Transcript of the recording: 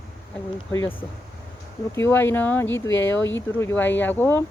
아이고 걸렸어. 이렇게 요 아이는 2두예요. 2두를 요 아이하고.